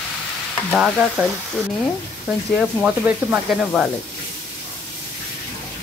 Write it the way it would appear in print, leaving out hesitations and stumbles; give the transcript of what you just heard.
బాగా కలుపుకుని కొంచెంసేపు మూత పెట్టి మగ్గనివ్వాలి.